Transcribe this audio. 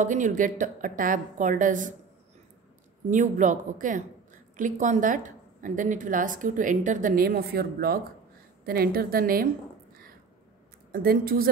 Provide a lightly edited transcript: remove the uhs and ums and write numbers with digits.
Login, you'll get a tab called as new blog. Okay, click on that and then it will ask you to enter the name of your blog. Then enter the name, and then choose a